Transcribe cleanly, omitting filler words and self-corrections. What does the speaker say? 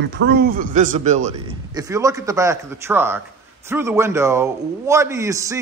Improve visibility. If you look at the back of the truck, through the window, what do you see?